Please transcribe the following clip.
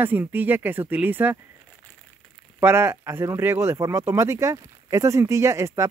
Cintilla que se utiliza para hacer un riego de forma automática. Esta cintilla está